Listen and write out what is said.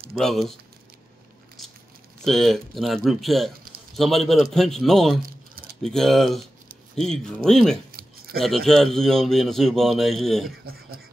Brothers said in our group chat, somebody better pinch Norm because he dreaming that the Chargers are going to be in the Super Bowl next year.